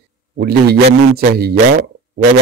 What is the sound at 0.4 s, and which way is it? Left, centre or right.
Speech, right.